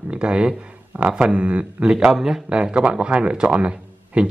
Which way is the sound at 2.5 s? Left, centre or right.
Right.